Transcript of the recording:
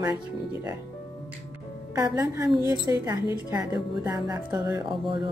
کمک می‌گیره. قبلا هم یه سری تحلیل کرده بودم رفتارهای آوا رو.